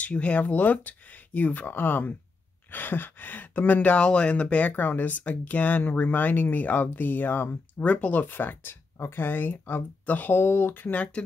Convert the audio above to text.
You have looked, you've, the mandala in the background is again reminding me of the ripple effect, okay, of the whole connected.